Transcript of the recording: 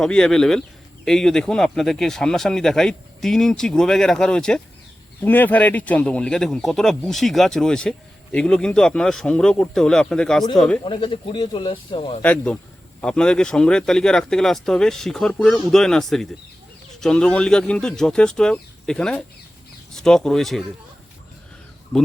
সবই অ্যাভেলেবেল। এই যে দেখুন, আপনাদেরকে সামনাসামনি দেখাই, 3 ইঞ্চি গ্রো ব্যাগে রাখা রয়েছে পুনে ভ্যারাইটির চন্দ্রমল্লিকা। দেখুন কতটা বুশি গাছ রয়েছে। এগুলো কিন্তু আপনারা সংগ্রহ করতে হলে আপনাদেরকে আসতে হবে। অনেক কাছে কুড়িয়ে চলে আসছে আমার। একদম, আপনাদেরকে সংগ্রহের তালিকায় রাখতে গেলে আসতে হবে শিখরপুরের উদয় নার্সারিতে। চন্দ্রমল্লিকা কিন্তু যথেষ্ট এখানে স্টক রয়েছে এদের।